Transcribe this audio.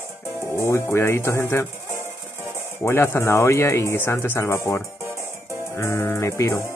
Uy, cuidadito, gente. Huele a zanahoria y guisantes al vapor. Me piro.